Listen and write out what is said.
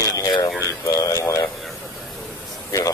Using air and leave anyone out.